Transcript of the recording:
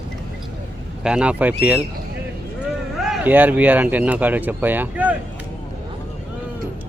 Fan of IPL KRBR అంటే ఎన్నో కాడో చెప్పయ్యా.